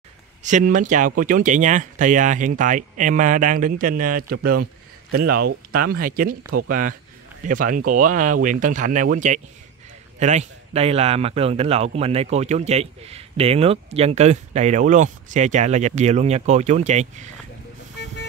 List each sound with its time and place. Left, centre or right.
0.4 s speech: right